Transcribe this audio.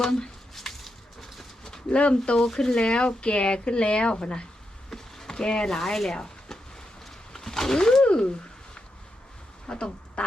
เริ่มโตขึ้นแล้ว แก่ขึ้นแล้วพะนะ แก่หลายแล้ว เราต้องตั